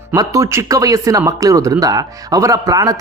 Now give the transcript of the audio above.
ಮತ್ತು ಚಿಕ್ಕ ವಯಸ್ಸಿನ ಮಕ್ಕಳಿರೋದ್ರಿಂದ ಅವರ ಪ್ರಾಣ.